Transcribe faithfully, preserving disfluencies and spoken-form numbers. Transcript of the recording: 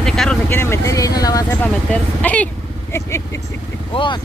Este carro se quiere meter y ahí no la va a hacer para meterse. Oh.